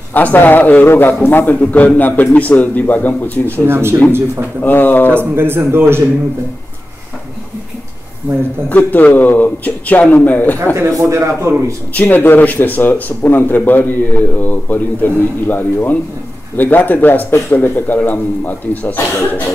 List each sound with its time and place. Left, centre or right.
0.1 s a man's voice: left
3.6 s a man's voice: right
4.6 s a man's voice: left
5.1 s a man's voice: right
8.2 s speech: right
8.6 s a man's voice: left
10.7 s a man's voice: right
11.9 s a man's voice: left